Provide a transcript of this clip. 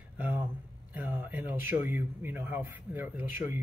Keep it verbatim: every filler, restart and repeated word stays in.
Um, uh, and it'll show you, you know, how it'll show you.